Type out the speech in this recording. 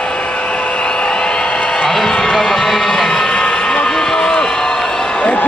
A disputar la segunda.